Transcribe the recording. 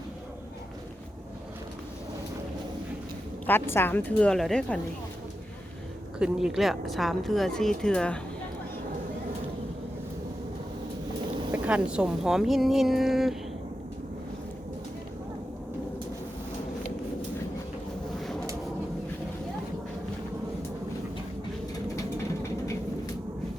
ตัดสามเทื่อแล้วเด้อค่ะนี่ ขึ้นอีกแล้วสามเทื่อสี่เทื่อ ไปคั่นส้มหอมหินหิน